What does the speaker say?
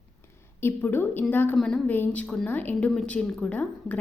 ఇప్పుడు ఇందాక మనం వేయించుకున్న ఎండుమిర్చిని కూడా.